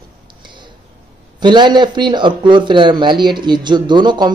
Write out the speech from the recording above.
Phenylephrine और chlorpheniramine मैलिएट, ये जो दोनों।